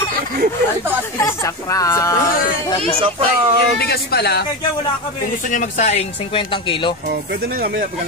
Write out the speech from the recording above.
Isa prank. Isa Ay, yung bigas pala, kung gusto niyo magsaing, 50 kilo. Oh, pwede na yun mamaya. Pag